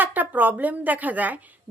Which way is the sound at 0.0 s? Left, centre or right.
Right.